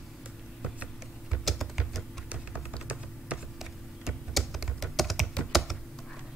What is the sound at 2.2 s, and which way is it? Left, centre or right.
Typing, right.